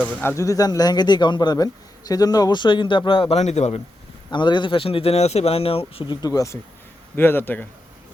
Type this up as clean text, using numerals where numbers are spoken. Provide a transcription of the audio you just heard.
পারবেন। আর যদি চান লেহেঙ্গা দিয়ে গাউন বানাবেন, সেই জন্য অবশ্যই কিন্তু আপনারা বানিয়ে নিতে পারবেন। আমাদের কাছে ফ্যাশন ডিজাইনার আছে, বানিয়ে নেওয়ার সুযোগটুকু আছে। 2000 টাকা।